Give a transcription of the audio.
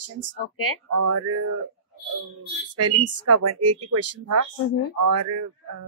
Okay. और spellings का एक ही क्वेश्चन था और।